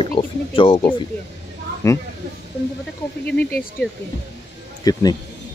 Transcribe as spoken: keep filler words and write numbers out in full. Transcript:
Coffee, चो coffee. हम्म तुमको पता है कॉफ़ी कितनी टेस्टी होती है? कितनी?